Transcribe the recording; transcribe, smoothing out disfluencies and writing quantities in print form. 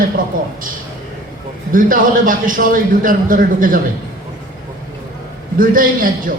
প্রকট। দুইটা হলে বাকি সব এই দুইটার ভিতরে ঢুকে যাবে, দুইটাই ন্যায্য।